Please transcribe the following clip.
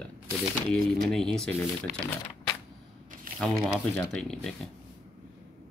तो देखें, ये मैंने यहीं से ले लेता, चले आप, हम वहाँ पे जाते ही नहीं। देखें।